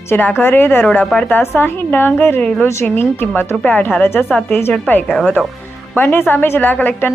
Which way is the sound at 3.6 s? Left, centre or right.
Left.